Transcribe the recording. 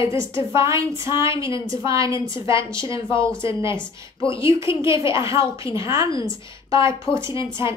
There's divine timing and divine intervention involved in this, but you can give it a helping hand by putting